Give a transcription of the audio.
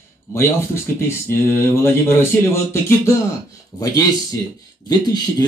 Моя авторская песня Владимира Васильева «Таки да» в Одессе 2019.